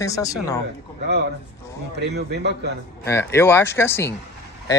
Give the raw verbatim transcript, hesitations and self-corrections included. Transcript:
Sensacional. Da hora. Um prêmio bem bacana. É, eu acho que assim,